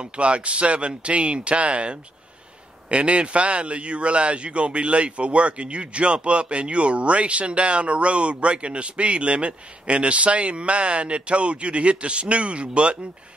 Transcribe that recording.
Clock 17 times. And then finally you realize you're going to be late for work, and you jump up and you're racing down the road breaking the speed limit, and the same mind that told you to hit the snooze button